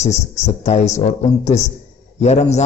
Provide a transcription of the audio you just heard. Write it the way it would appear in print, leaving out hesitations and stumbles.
27 और 29 या रमज़ान।